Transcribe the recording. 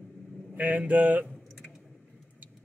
And